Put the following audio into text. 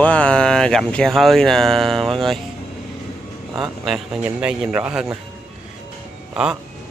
Gầm xe hơi nè mọi người. Đó nè, nhìn đây nhìn rõ hơn nè. Đó.